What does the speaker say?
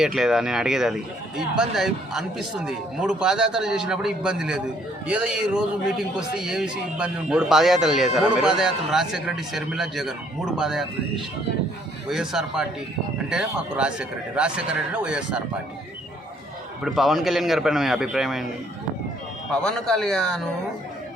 లేదా నేను అడిగేది అది. ఇబ్బంది అనిపిస్తుంది. 3 పాదయాత్రలు చేసినప్పుడు ఇబ్బంది లేదు. ఏదో ఈ రోజు మీటింగ్కి వస్తే ఏ విషయం ఇబ్బంది ఉంటుంది? 3 పాదయాత్రలు చేశారా 3 మీరు? పాదయాత్రలు, రాజశేఖర రెడ్డి, షర్మిల, జగన్ 3 పాదయాత్రలు చేసినారు. వైఎస్ఆర్ పార్టీ అంటే మాకు రాజశేఖర రెడ్డి, రాజశేఖర రెడ్డి అంటే వైఎస్ఆర్ పార్టీ. ఇప్పుడు పవన్ కళ్యాణ్ గారి పైన మీ అభిప్రాయం ఏంటి? పవన్ కళ్యాణ్.